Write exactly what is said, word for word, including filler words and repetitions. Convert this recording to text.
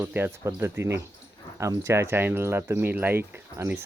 त्याच पद्धतीने आमच्या चॅनलला तुम्ही लाईक आणि.